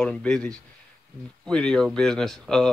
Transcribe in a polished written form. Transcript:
In busy video business.